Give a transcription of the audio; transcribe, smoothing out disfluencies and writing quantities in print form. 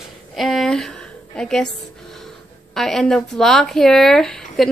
And I guess I end the vlog here. Good.